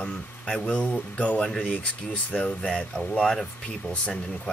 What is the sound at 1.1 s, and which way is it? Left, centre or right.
Speech, left.